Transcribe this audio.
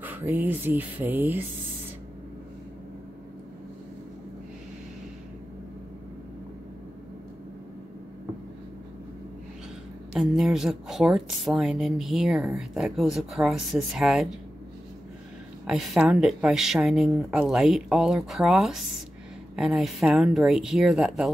Crazy face. And there's a quartz line in here that goes across his head. I found it by shining a light all across, and I found right here that the